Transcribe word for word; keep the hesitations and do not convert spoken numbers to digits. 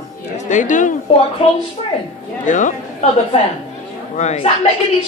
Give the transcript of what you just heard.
Yes, they do. Or a close friend Yep. of the family. Right. Stop making these